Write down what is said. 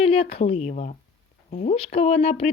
Ляклива. Вушка вона.